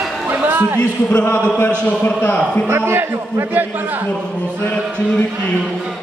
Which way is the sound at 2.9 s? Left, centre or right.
Right.